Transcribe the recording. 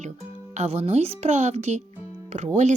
А воно й справді. Пролісок.